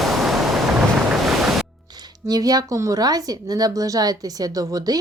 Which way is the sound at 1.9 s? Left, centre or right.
Right.